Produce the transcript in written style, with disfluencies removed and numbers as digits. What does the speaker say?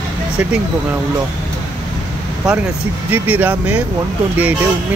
Setting போங்க, உள்ளே பாருங்கள். 6 GB RAM, 128. உண்மையிலே.